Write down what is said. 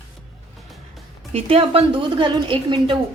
इथे आपण दूध घालून 1 मिनटं.